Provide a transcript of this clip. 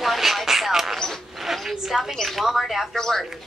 One YSL. Stopping at Walmart after work.